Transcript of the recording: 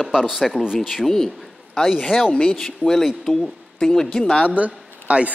Para o século XXI, aí realmente o eleitor tem uma guinada à